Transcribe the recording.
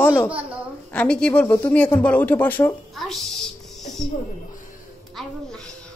বলো। আমি কি বলবো? তুমি এখন বলো, উঠে বসো। পারবো না।